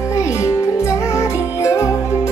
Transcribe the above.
会不大的。